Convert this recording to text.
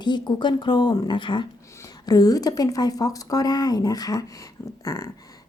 ที่ Google Chrome นะคะ หรือจะเป็น Firefox ก็ได้นะคะ